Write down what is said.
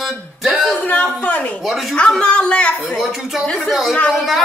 This is not funny. What is you? I'm not laughing. What you talking about? It don't matter.